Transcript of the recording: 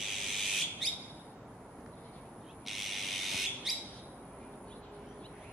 (no speech)